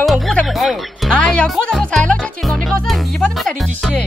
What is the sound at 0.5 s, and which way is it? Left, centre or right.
Music, centre.